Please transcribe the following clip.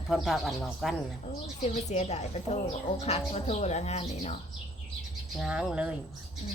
เพิ่นพากันเว้ากันนะ โอ้สิบ่เสียดายปะโทอกหักปะโทแล้วงานนี้เนาะ ง้างเลย